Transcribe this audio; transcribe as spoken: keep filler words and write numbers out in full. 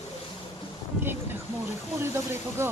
Piękne chmury, chmury dobrej pogody.